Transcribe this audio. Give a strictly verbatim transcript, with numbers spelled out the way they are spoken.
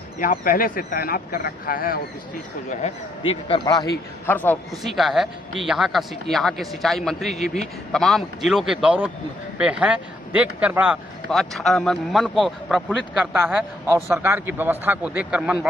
यहाँ पहले से तैनात कर रखा है और इस चीज़ को जो है देखकर बड़ा ही हर्ष और खुशी का है कि यहाँ का यहाँ के सिंचाई मंत्री जी भी तमाम जिलों के दौरों पे हैं। देखकर बड़ा अच्छा मन को प्रफुल्लित करता है और सरकार की व्यवस्था को देखकर मन।